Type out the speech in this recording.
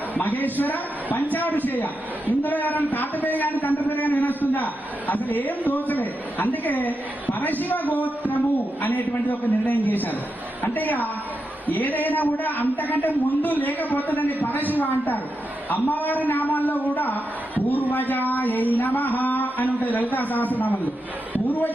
మహేశ్వర పంచాభిషేయ. ఇందులో ఎవరైనా తాత పేరు కానీ తండ్రి పేరు కానీ వినొస్తుందా? అసలు ఏం దోచలే. అందుకే పరశివ గోత్రము అనేటువంటి ఒక నిర్ణయం చేశారు. అంటే ఇక ఏదైనా కూడా అంతకంటే ముందు లేకపోతుందని పరశివ అంటారు. అమ్మవారి నామాల్లో కూడా పూర్వజాయై నమః అని ఉంటుంది లలితా సహస్రనామంలో. పూర్వ.